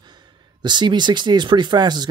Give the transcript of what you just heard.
The CB68 is pretty fast. It's